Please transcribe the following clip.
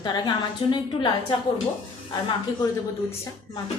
তার আগে আমার জন্য একটু লাল চা করবো, আর মাকে করে দেবো দুধ চা। মা তো